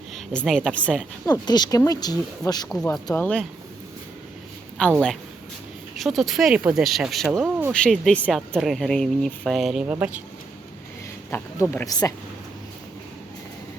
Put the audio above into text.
З неї так все, ну, трішки мить її важкувато, але. Що тут фері подешевшало? О, 63 гривні фері, ви бачите? Так, добре, все.